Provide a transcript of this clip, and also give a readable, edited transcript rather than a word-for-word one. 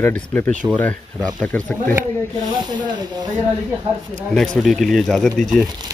मेरा डिस्प्ले पे शो हो रहा है, राब्ता कर सकते हैं। नेक्स्ट वीडियो के लिए इजाज़त दीजिए।